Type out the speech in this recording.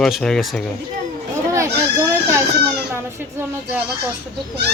বয়স হয়ে গেছে গা। ওখানে এর জন্যই চাইছি মনের মানুষের জন্য যে আমার কষ্ট দুঃখ।